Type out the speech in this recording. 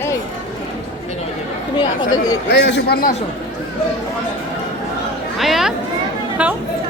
এই তুমি আমাদের এই আসো, পান্না আসো। আয়া খাও।